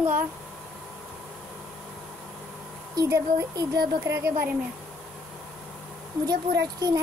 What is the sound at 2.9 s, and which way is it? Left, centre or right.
Speech, right.